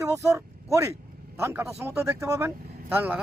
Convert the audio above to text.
বছর করি, ধান কাটার সময় তো দেখতে পাবেন, ধান লাগা।